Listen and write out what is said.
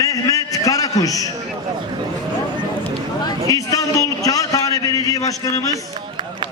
Mehmet Karakuş. İstanbul Kağıthane Belediye Başkanımız.